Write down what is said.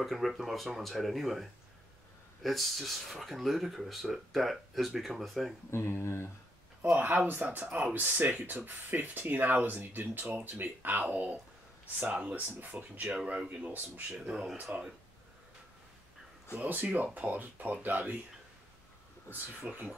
Fucking rip them off someone's head anyway. It's just fucking ludicrous that that has become a thing. Yeah. Oh, how was that? Oh, I was sick. It took 15 hours and he didn't talk to me at all. Sat and listened to fucking Joe Rogan or some shit the whole time. What else you got, Pod Daddy? What's your fucking